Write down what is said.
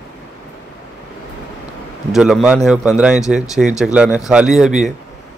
जो लंबान है वो 15 इंच है, 6 इंच चकलान है, खाली है भी है।